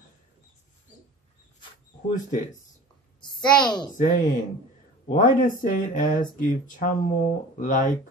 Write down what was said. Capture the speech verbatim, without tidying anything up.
Who's this? Same. Zane. Why does Zane ask if Chanmo like